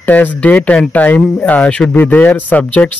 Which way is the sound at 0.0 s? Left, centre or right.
Left.